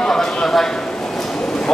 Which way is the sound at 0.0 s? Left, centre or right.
Centre.